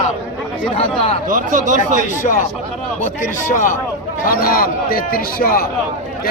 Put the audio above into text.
3000, 3100, 3200, সাধারণ 3300।